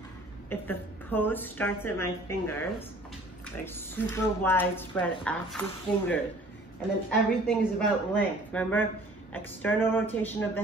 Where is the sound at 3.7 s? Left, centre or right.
Centre.